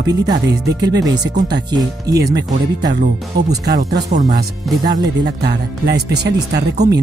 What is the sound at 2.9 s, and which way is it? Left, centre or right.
Speech, right.